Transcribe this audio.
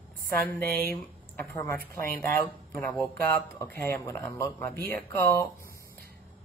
Sunday, I pretty much planned out when I woke up, okay, I'm going to unload my vehicle.